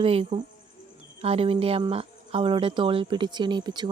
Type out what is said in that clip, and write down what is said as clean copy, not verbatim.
വൈകും. ആരുവിന്റെ അമ്മ അവളുടെ തോളിൽ പിടിച്ച് എണീപ്പിച്ചു.